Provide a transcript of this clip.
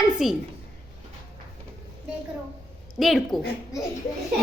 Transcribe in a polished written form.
દેડકો. દેડકો.